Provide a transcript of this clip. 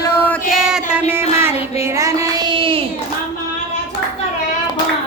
કે તમે મારી ભેળા નહીં. મારા છોકરા.